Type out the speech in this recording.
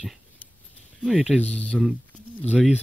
Ну і цей завіс.